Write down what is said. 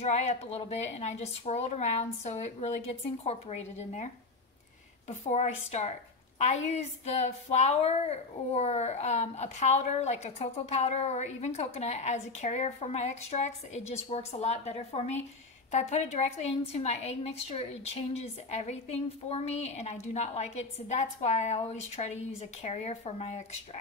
Dry up a little bit, and I just swirl it around so it really gets incorporated in there before I start. I use the flour or a powder like a cocoa powder or even coconut as a carrier for my extracts. It just works a lot better for me. If I put it directly into my egg mixture, it changes everything for me and I do not like it. So that's why I always try to use a carrier for my extract.